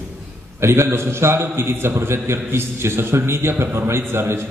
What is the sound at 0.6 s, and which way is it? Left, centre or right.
A man's voice, right.